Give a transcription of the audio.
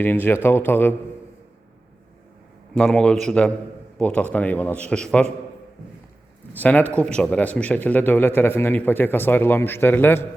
Birinci yataq otağı normal ölçüdə, bu otaqdan eyvana çıxış var. Sənəd kupçadır. Rəsmi şəkildə dövlət tərəfindən ipotekası ayrılan müştərilər.